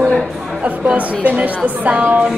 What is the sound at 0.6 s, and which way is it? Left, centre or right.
Speech, right.